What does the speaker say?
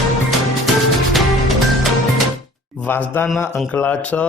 વાંસદાના અંકલાછ.